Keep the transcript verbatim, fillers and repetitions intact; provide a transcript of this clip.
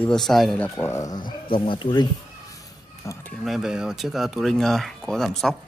Riverside này là của dòng Touring. Đó, thì hôm nay về chiếc Touring có giảm sóc.